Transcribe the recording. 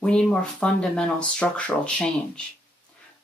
We need more fundamental structural change.